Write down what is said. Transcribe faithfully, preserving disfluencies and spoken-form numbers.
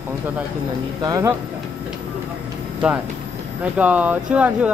红色带进能力在在那个丘蛋丘。